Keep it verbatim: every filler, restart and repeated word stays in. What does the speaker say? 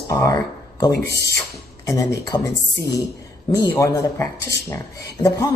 Are going and then they come and see me or another practitioner. And the problem